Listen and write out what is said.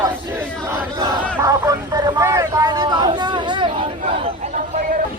মা বোনদের মার্কা।